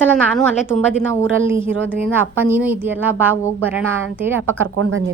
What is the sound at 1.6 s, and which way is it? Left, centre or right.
Speech, centre.